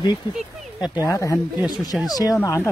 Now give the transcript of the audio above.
Vigtigt, at det er, at han bliver socialiseret med andre.